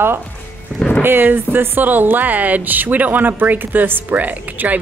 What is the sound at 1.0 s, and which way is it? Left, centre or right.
Speech, right.